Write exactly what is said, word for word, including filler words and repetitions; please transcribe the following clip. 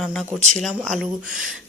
রান্না করছিলাম, আলু।